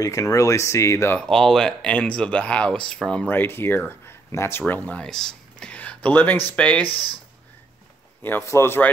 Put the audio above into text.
You can really see the all ends of the house from right here, and that's real nice. The living space, flows right.